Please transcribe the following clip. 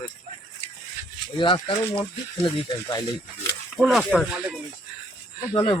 ওই রাস্তার মধ্যে ফেলে দিয়েছি আমি পাইলেই। কোন রাস্তায়? জলে।